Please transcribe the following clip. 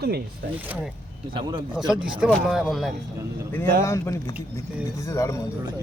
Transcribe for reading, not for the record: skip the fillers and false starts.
तुम्ही. असं दिसते म्हणून नाही. त्यांनी लहानपणी भीतीचं झाड म्हणतो.